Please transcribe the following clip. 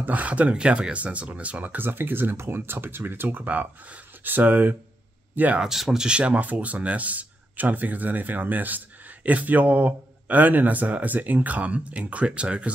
I don't even care if I get censored on this one, because I think it's an important topic to really talk about. So yeah, I just wanted to share my thoughts on this. I'm trying to think if there's anything I missed. If you're earning as an income in crypto, because